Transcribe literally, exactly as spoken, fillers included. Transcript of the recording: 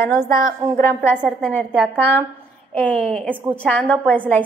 Nos da un gran placer tenerte acá, eh, escuchando pues la